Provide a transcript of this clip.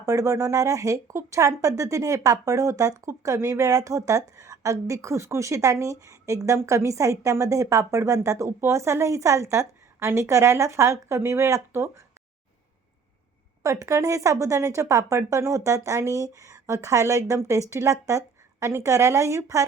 पापड बनवणार आहे. खूप छान पद्धतीने हे पापड होतात, खूप कमी वेळात होतात, अगदी खुसखुशीत आणि एकदम कमी साहित्यामध्ये हे पापड बनतात. उपवासालाही चालतात आणि करायला फार कमी वेळ लागतो. पटकन हे साबुदाण्याचे पापड पण होतात आणि खायला एकदम टेस्टी लागतात आणि करायलाही फार.